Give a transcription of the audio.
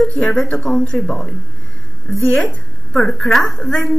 Të tjerëve të kontribuojnë. 10. Përkrah dhe.